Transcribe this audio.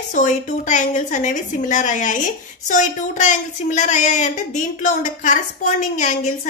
So ఈ two triangles అనేవి similar అయ్యాయి. సో ఈ two triangles similar అయ్యాయి అంటే దీంట్లో ఉండే కరస్పాండింగ్ యాంగిల్స్.